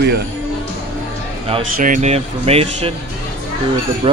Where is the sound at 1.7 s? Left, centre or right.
Right.